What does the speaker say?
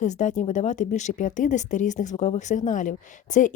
Здатні видавати більше 50 різних звукових сигналів. Це